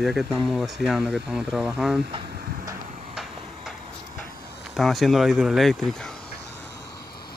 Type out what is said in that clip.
Ya que estamos vaciando, que estamos trabajando. Están haciendo la hidroeléctrica.